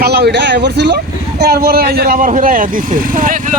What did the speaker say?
শালা ওইটা এবার ছিল, এরপরে আবার ফেরাইয়া দিছে।